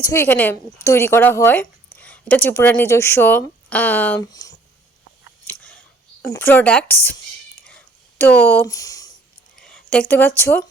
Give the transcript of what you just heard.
কিছু এখানে তৈরি করা হয়। এটা ত্রিপুরার নিজস্ব প্রোডাক্টস। তো দেখতে পাচ্ছ।